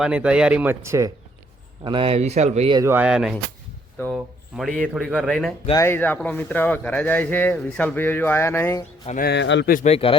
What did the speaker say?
ની તૈયારીમાં જ છે અને વિશાલભાઈ હજુ આયા નહીં, તો મળીએ થોડીક વાર રહીને. ગાઈઝ, આપણો મિત્ર હવે ઘરે જાય છે. વિશાલભાઈ હજુ આયા નહીં અને અલ્પેશભાઈ ઘરે.